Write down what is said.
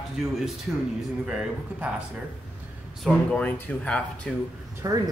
To do is tune using the variable capacitor. So I'm going to have to turn